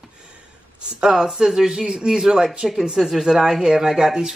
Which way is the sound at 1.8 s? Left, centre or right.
Right.